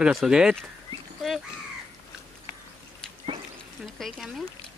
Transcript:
Gasogit. Nakay kami.